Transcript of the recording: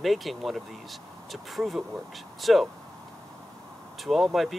Making one of these to prove it works. So, to all my